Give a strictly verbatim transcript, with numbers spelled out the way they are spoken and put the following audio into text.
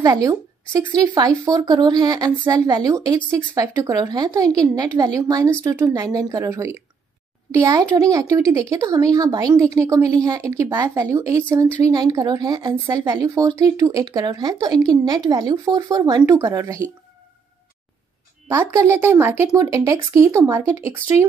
Value six three five four crore है and sell value eight six five two crore है, तो इनकी net value minus two two nine nine crore हुई। D I I trading activity देखें तो हमें यहाँ बाइंग देखने को मिली है। इनकी buy value eight seven three nine crore है and sell value four three two eight crore है, तो इनकी net value four four one two crore रही। बात कर लेते हैं market mood index की, तो मार्केट एक्सट्रीम।